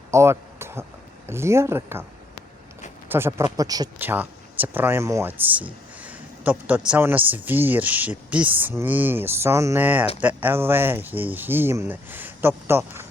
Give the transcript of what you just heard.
От лірика — це вже про почуття, це про емоції. Тобто це у нас вірші, пісні, сонети, елегії, гімни. Тобто.